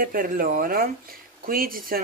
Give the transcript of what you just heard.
Per loro. Qui ci sono.